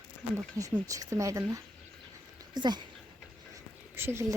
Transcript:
Bakın şimdi çıktı meydana. Çok güzel. Bu şekilde.